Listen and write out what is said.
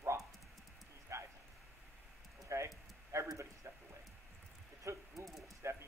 Dropped these guys. Okay? Everybody stepped away. It took Google stepping